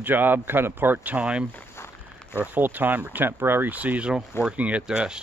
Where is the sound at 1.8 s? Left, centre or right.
Left.